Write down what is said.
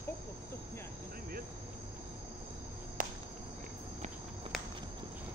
Hop, Same.